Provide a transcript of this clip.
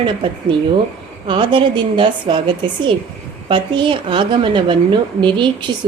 ಪತ್ನಿಯು ಆದರದಿಂದ ಸ್ವಾಗತಿಸಿ ಪತಿಯ ಆಗಮನವನ್ನು ನಿರೀಕ್ಷಿಸುವ.